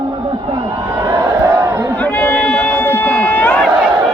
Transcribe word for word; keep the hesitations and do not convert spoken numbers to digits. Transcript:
বাংলাদেশ চাই। বৈষম্যহীন বাংলাদেশ চাই।